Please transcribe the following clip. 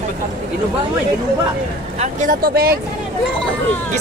Ginuba mo, ginuba. Ang kita tubig.